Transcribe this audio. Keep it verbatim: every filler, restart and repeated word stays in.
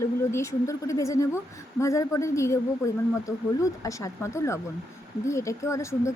আলুগুলো দিয়ে সুন্দর করে ভেজে নেব। ভাজার পরে দিয়ে দেবো পরিমাণ মতো হলুদ আর স্বাদ মতো লবণ। দিয়ে এটাকেও আরও সুন্দর।